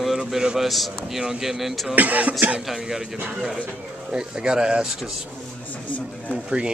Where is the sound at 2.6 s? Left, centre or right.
Centre.